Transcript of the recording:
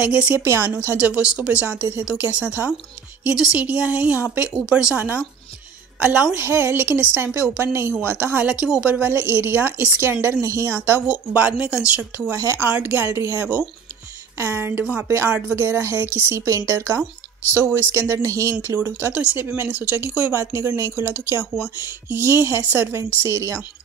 I guess ये piano था, जब वो इसको बजाते थे तो कैसा था। ये जो सीढ़ियाँ हैं यहाँ पे ऊपर जाना अलाउड है, लेकिन इस टाइम पे ओपन नहीं हुआ था। हालांकि वो ऊपर वाला एरिया इसके अंडर नहीं आता, वो बाद में कंस्ट्रक्ट हुआ है। आर्ट गैलरी है वो, एंड वहाँ पे आर्ट वगैरह है किसी पेंटर का, सो वो इसके अंदर नहीं इंक्लूड होता। तो इसलिए भी मैंने सोचा कि कोई बात नहीं, अगर नहीं खुला तो क्या हुआ। ये है सर्वेंट्स एरिया।